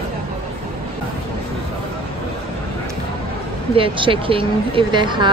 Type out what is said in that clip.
They're checking if they have.